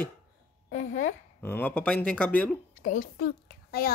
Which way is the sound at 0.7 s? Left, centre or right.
Left.